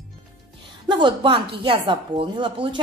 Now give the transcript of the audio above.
Ну вот, банки я заполнила.